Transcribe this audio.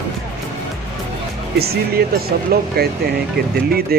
इसीलिए तो सब लोग कहते हैं कि दिल्ली।